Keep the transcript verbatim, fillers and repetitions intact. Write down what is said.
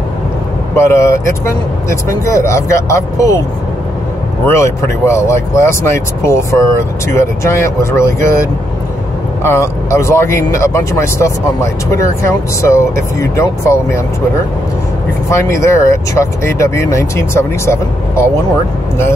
But uh, it's been it's been good. I've got I've pulled really pretty well. Like last night's pull for the Two-Headed Giant was really good. Uh, I was logging a bunch of my stuff on my Twitter account, so if you don't follow me on Twitter, you can find me there at Chuck A W nineteen seventy-seven, all one word, no